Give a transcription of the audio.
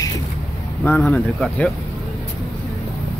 만 하면 될 것 같아요.